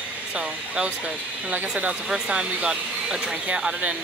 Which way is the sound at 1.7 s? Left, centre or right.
Centre.